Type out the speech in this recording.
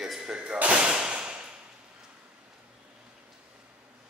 Gets picked up.